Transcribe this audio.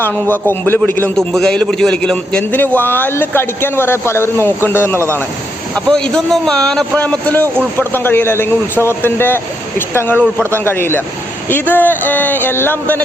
കാണുമ്പോൾ കൊമ്പിൽ പിടിക്കലും തുമ്പ് കയ്യിൽ പിടിച്ച് വലിക്കലും എന്തിന് വാലിൽ കടിക്കാൻ വരെ പലരും നോക്കുന്നുണ്ട് എന്നുള്ളതാണ്. അപ്പോൾ ഇതൊന്നും ആനപ്രേമത്തിൽ ഉൾപ്പെടുത്താൻ കഴിയില്ല, അല്ലെങ്കിൽ ഉത്സവത്തിന്റെ ഇഷ്ടങ്ങൾ ഉൾപ്പെടുത്താൻ കഴിയില്ല. ഇത് എല്ലാം തന്നെ.